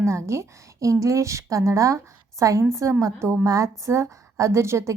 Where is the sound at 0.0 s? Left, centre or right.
Right.